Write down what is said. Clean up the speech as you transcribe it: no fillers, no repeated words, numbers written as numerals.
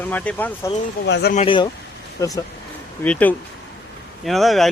ಮಟ್ಟಿ ಬಂದು ಸ್ವಲ್ಪ ಬಾಜಾರ್ ಮಾಡಿದೆವು. ತರ್ಸ V2 ಏನದ.